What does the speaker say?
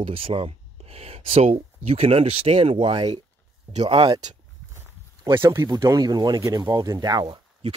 Of Islam. So you can understand why du'at, why some people don't even want to get involved in da'wah.